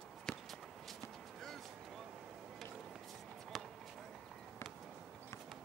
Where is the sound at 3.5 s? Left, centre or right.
Centre.